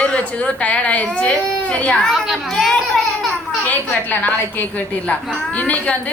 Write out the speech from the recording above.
வச்சதும் டயர்ட் ஆயிருச்சு. சரியா? கேக் வெட்டல, நாளைக்கு கேக் வெட்டிடலாம். இன்னைக்கு வந்து.